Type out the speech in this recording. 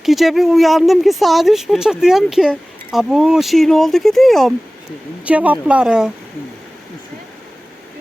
Gece bir uyandım ki saat 3.30 diyorum ki. Abu şey ne oldu ki diyorum. Cevapları.